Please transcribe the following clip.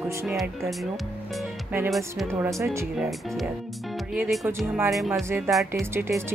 कुछ नहीं ऐड कर रही हूँ, मैंने बस इसमें थोड़ा सा जीरा ऐड किया। और ये देखो जी हमारे मज़ेदार टेस्टी टेस्टी।